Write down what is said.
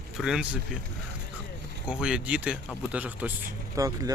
В принципі, у кого є діти, або навіть хтось так для.